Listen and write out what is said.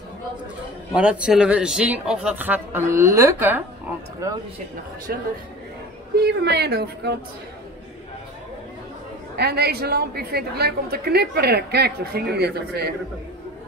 Maar dat zullen we zien of dat gaat lukken. Want Rodi zit nog gezellig hier bij mij aan de overkant. En deze lampje vindt het leuk om te knipperen. Kijk, daar ging hij dit alweer.